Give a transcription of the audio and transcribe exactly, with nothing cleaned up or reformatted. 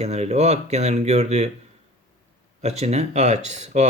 Kenarıyla. O A kenarının gördüğü açı ne? A açısı. O